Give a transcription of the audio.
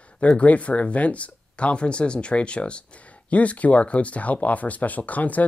They're great for events, conferences, and trade shows. Use QR codes to help offer special content.